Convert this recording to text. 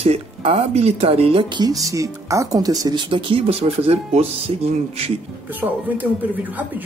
Você habilitar ele aqui, se acontecer isso daqui, você vai fazer o seguinte. Pessoal, eu vou interromper o vídeo rapidinho.